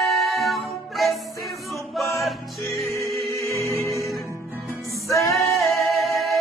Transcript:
Eu preciso partir.